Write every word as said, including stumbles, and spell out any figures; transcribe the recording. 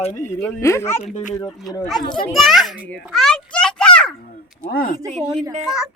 അതിന് ഇരുപത് കിലോ, ഇരുപത്തിരണ്ട് കിലോ, ഇരുപത്തഞ്ച് കിലോ. ആ.